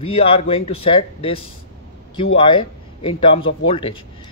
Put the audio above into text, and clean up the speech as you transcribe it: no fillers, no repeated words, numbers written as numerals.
We are going to set this QI in terms of voltage.